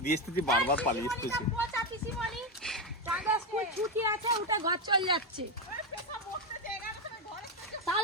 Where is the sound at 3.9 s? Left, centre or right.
Centre.